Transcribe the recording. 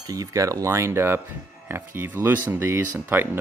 After you've got it lined up, after you've loosened these and tightened